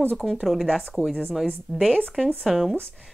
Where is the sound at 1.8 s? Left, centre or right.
Left.